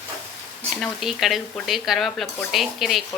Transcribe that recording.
எண்ணெய் ஊற்றி கடுகு போட்டு கருவேப்பிலை போட்டு கீரையை.